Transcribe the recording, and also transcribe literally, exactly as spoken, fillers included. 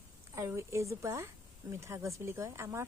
আৰু এইজোপা মিঠা গছ বুলি কয়। আমাৰ।